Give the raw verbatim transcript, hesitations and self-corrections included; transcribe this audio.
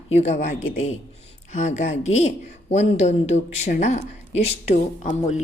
ಯುಗವಾಗಿದೆ. ಹಾಗಾಗಿ ಒಂದೊಂದು ಕ್ಷಣ ಎಷ್ಟು ಅಮೂಲ್ಯ.